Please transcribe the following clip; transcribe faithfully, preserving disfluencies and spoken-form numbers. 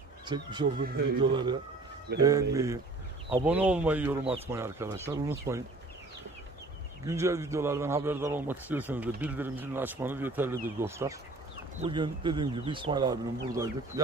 Çekmiş olduğum videoları beğenmeyi, abone olmayı, yorum atmayı arkadaşlar unutmayın. Güncel videolardan haberdar olmak istiyorsanız da bildirim zilini açmanız yeterlidir dostlar. Bugün dediğim gibi İsmail abinin buradaydık.